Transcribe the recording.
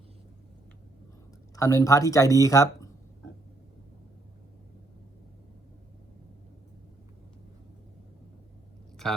ท่านเป็นพระที่ใจดีครับ